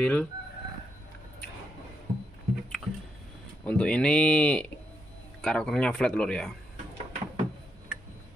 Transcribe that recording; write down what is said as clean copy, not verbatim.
Untuk ini karakternya flat lur ya.